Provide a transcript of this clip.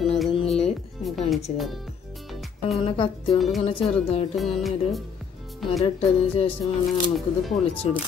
അതെന്നിൽ ഞാൻ കാണിച്ചു തരാം. അങ്ങനെ കത്തി കൊണ്ട് ഇങ്ങനെ ചെറുതായിട്ട് ഇങ്ങനെ ഒരു മരട്ടതിന് ശേഷമാണ് നമുക്കിത് പൊളിച്ചെടുക്കാം.